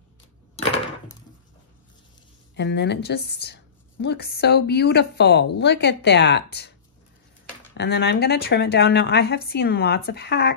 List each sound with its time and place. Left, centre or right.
0.6 s a sound: centre
2.5 s a woman's voice: left
7.7 s a woman's voice: left